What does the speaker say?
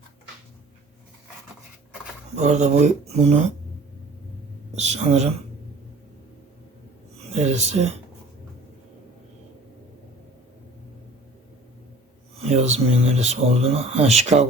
Bu arada bunu sanırım neresi yazmıyor neresi olduğunu. Ha, Chicago.